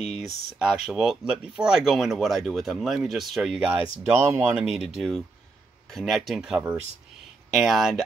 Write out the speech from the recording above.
These actually, well, before I go into what I do with them, let me just show you guys. Dawn wanted me to do connecting covers, and